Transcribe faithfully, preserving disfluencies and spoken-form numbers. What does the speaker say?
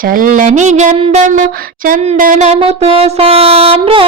చల్లని గంధము చందనముతో సామ్రా.